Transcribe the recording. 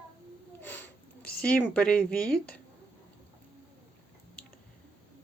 Всім привіт!